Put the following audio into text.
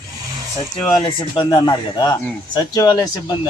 సచివాలయ సిబ్బంది అన్నారు కదా, సచివాలయ సిబ్బంది.